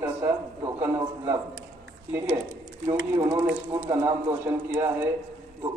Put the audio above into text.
सा token of love, ठीक है, क्योंकि उन्होंने स्कूल का नाम रोशन किया है तो।